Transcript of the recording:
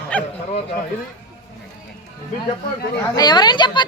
తర్వాత ఇది మీరు చెప్పండి. ఎవరైనా చెప్పొచ్చు.